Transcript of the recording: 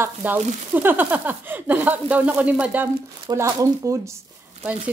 Lockdown. Na-lockdown ako ni Madam. Wala akong foods. Pansit.